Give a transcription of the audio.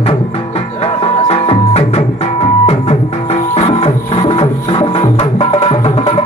(no speech)